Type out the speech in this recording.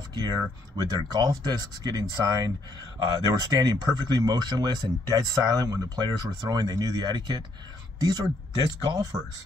Gear, with their golf discs getting signed. They were standing perfectly motionless and dead silent when the players were throwing. They knew the etiquette. These are disc golfers.